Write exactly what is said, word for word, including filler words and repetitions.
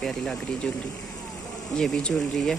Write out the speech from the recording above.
प्यारी लग रही है ज्वेलरी, ये भी ज्वेलरी है।